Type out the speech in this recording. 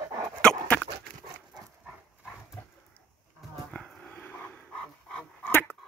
Go. Tak. Tak.